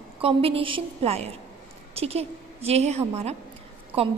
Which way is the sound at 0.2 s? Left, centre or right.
Right.